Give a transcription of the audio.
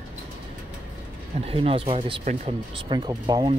And who knows why they sprinkle bone